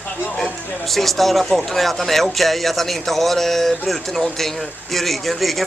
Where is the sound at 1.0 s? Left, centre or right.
Centre.